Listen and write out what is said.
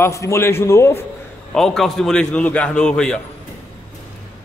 Calço de molejo novo. Ó o calço de molejo no lugar novo aí, ó.